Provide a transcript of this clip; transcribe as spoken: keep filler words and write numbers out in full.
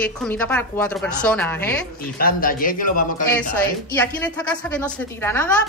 Es comida para cuatro personas, ¿eh? Y pan de ayer que lo vamos a calentar. Eso es. ¿Eh? Y aquí en esta casa que no se tira nada.